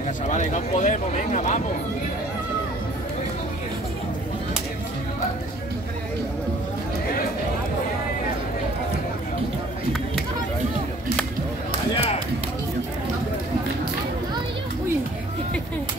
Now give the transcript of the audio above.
Venga, chavales, no podemos, venga, vamos. Uy.